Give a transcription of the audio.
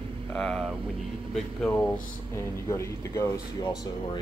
When you eat the big pills and you go to eat the ghost, you also are